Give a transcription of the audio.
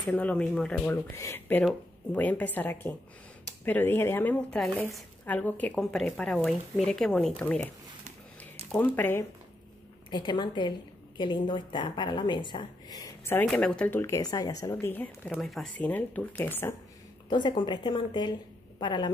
Haciendo lo mismo el revolú, pero voy a empezar aquí. Pero dije, déjame mostrarles algo que compré para hoy. Mire qué bonito, mire. Compré este mantel, qué lindo está para la mesa. Saben que me gusta el turquesa, ya se los dije, pero me fascina el turquesa. Entonces compré este mantel para la